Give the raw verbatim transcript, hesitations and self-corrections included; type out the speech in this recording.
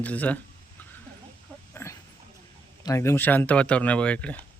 तिचा एकदम शांत वातावरण आहे बघा इकडे.